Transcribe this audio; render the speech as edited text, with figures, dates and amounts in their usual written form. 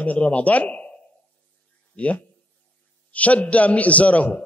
Min Ramadan, ya, syadda mi'zarahu.